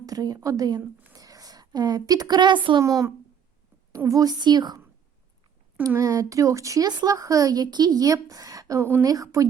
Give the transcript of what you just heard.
3, 1. Підкреслимо в усіх трьох числах, які є у них.